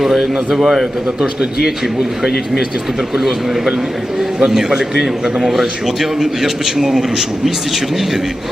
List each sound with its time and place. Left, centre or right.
0.0 s a man's voice: centre
1.0 s a man's voice: right
3.2 s a man's voice: centre